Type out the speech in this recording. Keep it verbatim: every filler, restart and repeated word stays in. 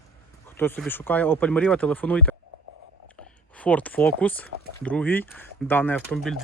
Хто собі шукає Opel Meriva, телефонуйте. Ford Focus, другий. Даний автомобіль.